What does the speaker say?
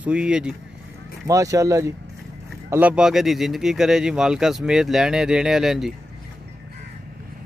سوئی ہے جی، ماشاءاللہ جی۔ اللہ پاک ایہدی زندگی کرے جی، مالکاں سمیت لینے دینے والے جی۔